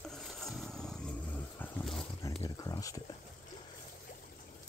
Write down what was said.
I don't know if we're going to get across it.